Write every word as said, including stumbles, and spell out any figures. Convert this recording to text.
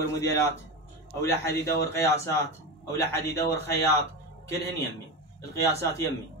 موديلات أو لا حد يدور قياسات أو لا حد يدور خياط، كلهن يمي، القياسات يمي.